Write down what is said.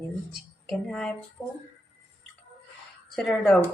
ചിക്കനായപ്പോൾ ചെറിയ ഡൗട്ട്.